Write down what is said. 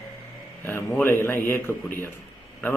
மூளையெல்லாம் இயக்கக்கூடியவர். நம்ம.